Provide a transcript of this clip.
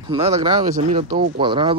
Nada grave, se mira todo cuadrado.